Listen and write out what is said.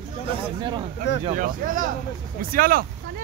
موسيالا.